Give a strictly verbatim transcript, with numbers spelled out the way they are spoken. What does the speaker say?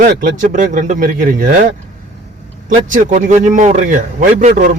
Clutch break ரெண்டும் மிதிக்கிறீங்க. Clutch கொஞ்சம் கொஞ்சமாக விட்றீங்க, வைப்ரேட் வரும்.